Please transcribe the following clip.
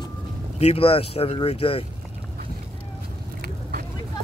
Be blessed. Have a great day.